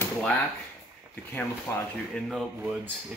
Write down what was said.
Black to camouflage you in the woods.